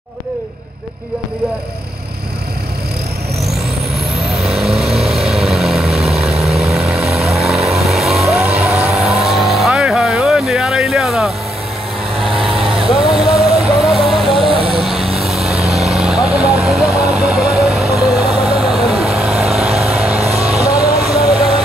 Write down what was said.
دیکھی جاندی ہے۔ آئے ہائے اوئے، نظارہ ہی لیادا۔ گانا۔